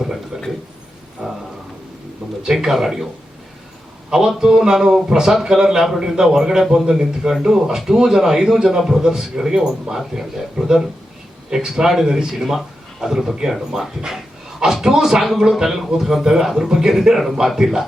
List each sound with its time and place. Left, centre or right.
1.2 s speech: right
2.7 s speech: centre
4.4 s a man's voice: centre